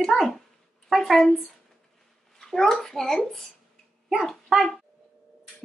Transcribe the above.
Bye. Bye, friends. No friends. Yeah, bye.